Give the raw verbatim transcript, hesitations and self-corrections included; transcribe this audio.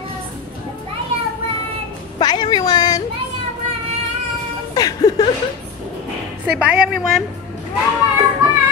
Bye, everyone. Bye, everyone. Say bye, everyone. Bye, everyone.